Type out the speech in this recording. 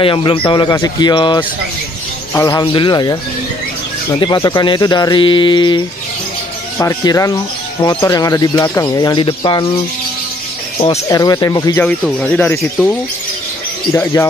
Yang belum tahu lokasi kios Alhamdulillah ya. Nanti patokannya itu dari parkiran motor yang ada di belakang ya, yang di depan pos RW Tembok Hijau itu. Nanti dari situ tidak jauh.